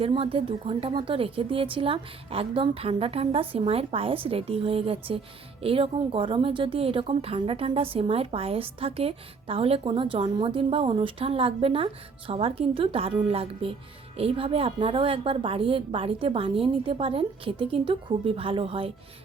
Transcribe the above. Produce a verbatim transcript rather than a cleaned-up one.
এর মধ্যে দু ঘন্টা মতো রেখে দিয়েছিলাম। একদম ঠান্ডা ঠান্ডা সেমাইয়ের পায়েস রেডি হয়ে গেছে। এই রকম গরমে যদি এইরকম ঠান্ডা ঠান্ডা সেমাইয়ের পায়েস থাকে, তাহলে কোনো জন্মদিন বা অনুষ্ঠান লাগবে না, সবার কিন্তু দারুণ লাগবে। এইভাবে আপনারাও একবার বাড়িয়ে বাড়িতে বানিয়ে নিতে পারেন, খেতে কিন্তু খুবই ভালো হয়।